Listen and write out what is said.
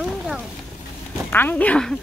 안경. 안경.